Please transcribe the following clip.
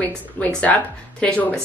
wakes up. Today she woke up at